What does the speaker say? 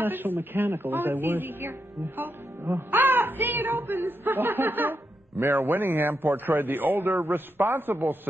Not so mechanical as I was. Easy here. Oh. Ah, see, it opens. Mare Winningham portrayed the older, responsible